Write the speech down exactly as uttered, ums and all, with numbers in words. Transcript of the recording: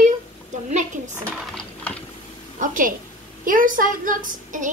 You the mechanism. Okay, here's how it looks in.